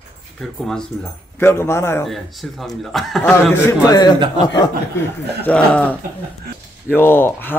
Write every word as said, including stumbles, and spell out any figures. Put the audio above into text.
별거 많습니다. 별거 많아요. 예, 실토합니다. 아, 그 실토예요. 자, 요.